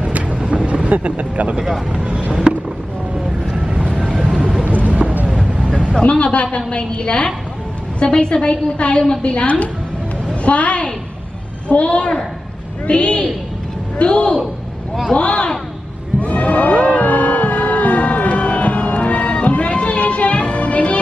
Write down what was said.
Mga Batang Maynila, sabay-sabay po tayo magbilang. 5, 4, 3, 2, 1. Congratulations!